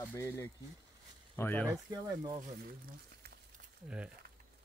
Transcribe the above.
Abelha aqui. Aí, parece que ela é nova mesmo. É.